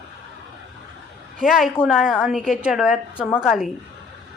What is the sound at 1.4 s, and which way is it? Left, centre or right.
A woman's voice, centre.